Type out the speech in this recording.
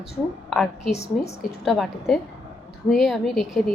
কাজু আর কিশমিশ কিছুটা বাটিতে ধুয়ে আমি রেখে।